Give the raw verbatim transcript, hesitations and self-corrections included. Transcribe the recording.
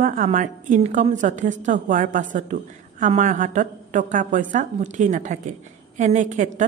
আমাৰ ইনকম যথেষ্ট হোৱাৰ পাছতো আমাৰ হাতত টকা পইচা মুঠেই নাথাকে। এনে ক্ষেত্ৰত।